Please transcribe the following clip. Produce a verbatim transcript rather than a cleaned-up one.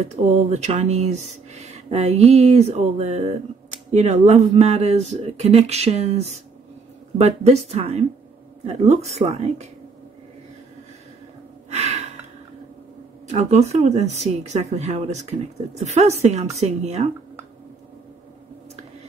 All the Chinese uh, years, all the, you know, love matters, connections. But this time, it looks like, I'll go through it and see exactly how it is connected. The first thing I'm seeing here